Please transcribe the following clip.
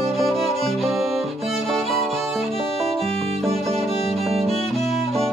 (no speech)